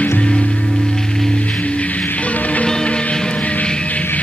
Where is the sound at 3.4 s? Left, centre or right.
Left.